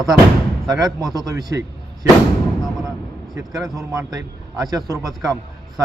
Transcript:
जाताना सगळ्यात महत्त्वाचा विषय शेतकऱ्यांना आम्हाला शेतकऱ्यांसमोर मांडता येईल अशा स्वरूपाचं काम.